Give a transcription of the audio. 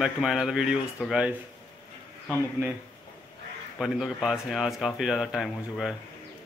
Back to my another videos. तो guys हम अपने परिंदों के पास हैं। आज काफ़ी ज़्यादा टाइम हो चुका है।